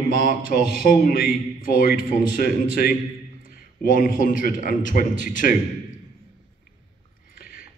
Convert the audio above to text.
Marked or wholly void for uncertainty, 122.